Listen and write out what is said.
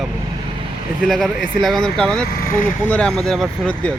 AC লাগানোর কারণে পুনরায় আমাদের আবার ফেরত দিয়ে।